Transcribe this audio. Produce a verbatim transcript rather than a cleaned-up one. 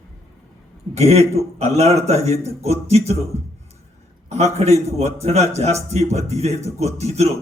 Gate ಅಲ್ಲಾಡ್ತಾ ಇದೆ ಅಂತ ಗೊತ್ತಿದ್ರು, ಆ ಕಡೆಯಿಂದ ಒತ್ತಡ ಜಾಸ್ತಿ ಬಂದಿದೆ ಅಂತ ಗೊತ್ತಿದ್ರು.